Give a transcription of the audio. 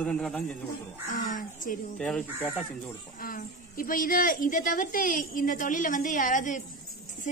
ரெண்டு கேட்டாலும் செஞ்சு கொடுத்துருவோம். சரி. தேவைக்கு கேட்டால் செஞ்சு கொடுப்போம். இப்போ இதை தவிர்த்து இந்த தொழிலை வந்து யாராவது